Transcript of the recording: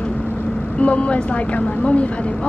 Mum was like, I'm like, Mum, you've had him.